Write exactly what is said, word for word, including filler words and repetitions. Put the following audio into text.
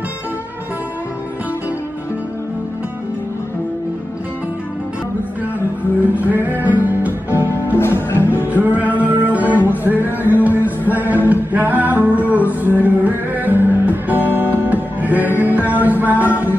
Around the room and will tell you his plan. Got a roll cigarette hanging down his mouth.